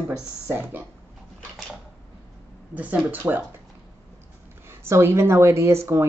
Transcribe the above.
2nd, December 12th. So even though it is going